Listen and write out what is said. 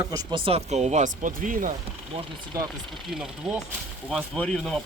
Також посадка у вас подвійна, можна сідати спокійно вдвох. У вас дворівнева.